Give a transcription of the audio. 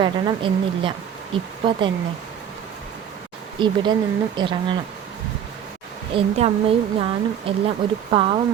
പെടണം എന്നില്ല. ഇപ്പ തന്നെ ഇവിടെ നിന്നും ഇറങ്ങണം. എന്റെ അമ്മയും ഞാനും എല്ലാം ഒരു പാവം.